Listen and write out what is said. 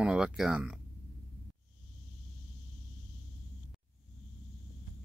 Nos va quedando.